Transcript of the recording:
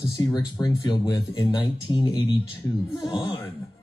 To see Rick Springfield with in 1982. Fun.